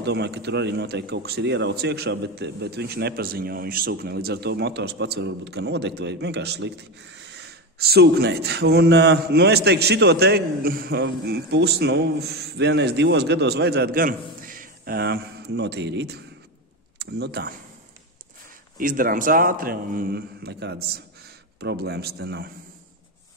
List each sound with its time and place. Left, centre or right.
0.0 s a man's voice: right
7.8 s a man's voice: right
18.8 s a man's voice: right